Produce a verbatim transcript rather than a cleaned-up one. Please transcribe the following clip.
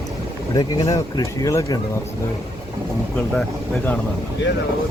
ഇവിടെയൊക്കെ ഇങ്ങനെ കൃഷികളൊക്കെ ഉണ്ട്, നിറച്ചത് പൂക്കളുടെ ഇതൊക്കെ കാണുന്നുണ്ട്.